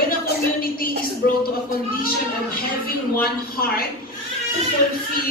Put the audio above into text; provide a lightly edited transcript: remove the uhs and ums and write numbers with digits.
When a community is brought to a condition of having one heart to fulfill